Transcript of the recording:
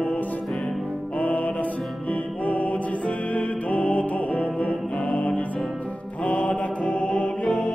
して嵐に応じずどうとも何ぞただ光明。